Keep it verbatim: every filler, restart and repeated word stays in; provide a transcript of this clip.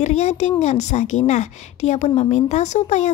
Dengan sakinah. Dia pun meminta supaya